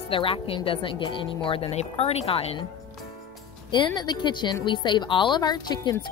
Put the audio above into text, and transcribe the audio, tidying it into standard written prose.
The raccoon doesn't get any more than they've already gotten. In the kitchen, we save all of our chicken